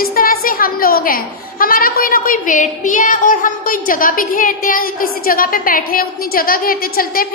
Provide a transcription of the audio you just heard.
जिस तरह से हम लोग हैं, हमारा कोई ना कोई वेट भी है और हम कोई जगह भी घेरते हैं, किसी जगह पे बैठे हैं उतनी जगह घेरते चलते।